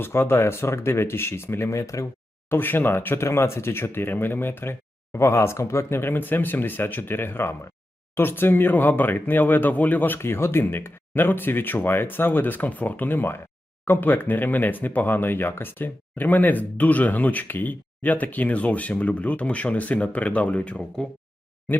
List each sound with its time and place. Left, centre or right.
0.0 s speech: left
2.5 s speech: left